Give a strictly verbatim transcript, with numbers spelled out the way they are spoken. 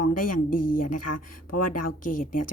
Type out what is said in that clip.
ได้อย่างดีนะคะ เพราะว่าดาวเกตเนี่ย